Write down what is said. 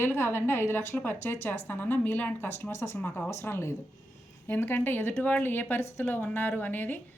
కాదండి, 5 లక్షలు పర్చేజ్ చేస్తానన్న మీలాంటి కస్టమర్స్ అసలు మాకు అవసరం లేదు. ఎందుకంటే ఎదుటి వాళ్ళు ఏ పరిస్థితిలో ఉన్నారు అనేది.